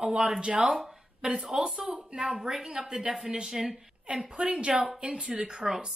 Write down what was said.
A lot of gel, but it's also now breaking up the definition and putting gel into the curls.